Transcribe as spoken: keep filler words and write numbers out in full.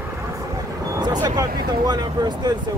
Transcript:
So Second Peter one and verse ten says,